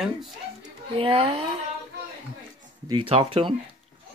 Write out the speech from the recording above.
Yeah. Do you talk to them?